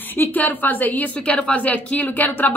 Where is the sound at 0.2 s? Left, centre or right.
Left.